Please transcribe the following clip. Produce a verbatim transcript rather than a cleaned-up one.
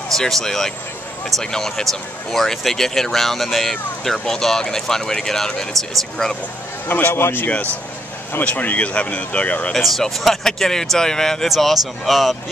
Seriously, like, it's like no one hits them. Or if they get hit around, then they, they're a bulldog and they find a way to get out of it. It's, it's incredible. How much fun are you guys? How much fun are you guys having in the dugout right now? It's so fun. I can't even tell you, man. It's awesome. Um,